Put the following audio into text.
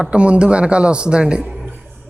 ముందు వెనకాల వస్తుందండి.